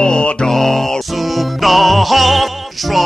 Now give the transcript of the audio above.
Da su da ha.